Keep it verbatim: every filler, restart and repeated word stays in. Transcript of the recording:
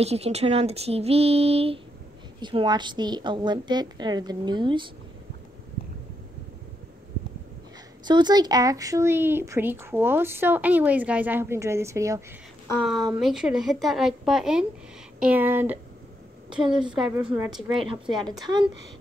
Like you can turn on the T V, you can watch the Olympic or the news. So it's like actually pretty cool. So anyways, guys, I hope you enjoyed this video. Um, make sure to hit that like button and turn the subscribe button from red to gray. It helps me out a ton.